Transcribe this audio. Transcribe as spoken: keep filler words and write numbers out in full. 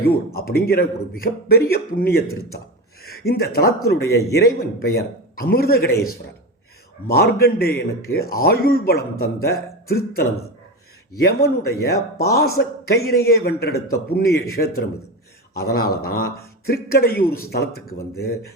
அப்படிங்கிற ஒரு மிகப்பெரிய புண்ணிய திருத்தலம். இந்த தலத்தினுடைய இறைவன் பெயர் அமிர்தகடேஸ்வரர். மார்க்கண்டேயனுக்கு ஆயுள் பலம் தந்த திருத்தலம் இது. யமனுடைய பாச கயிறையே வென்றெடுத்த புண்ணிய கஷேத்திரம் இது. அதனால தான் திருக்கடையூர் ஸ்தலத்துக்கு வந்து